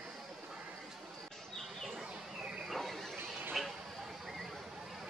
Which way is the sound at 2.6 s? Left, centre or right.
Centre.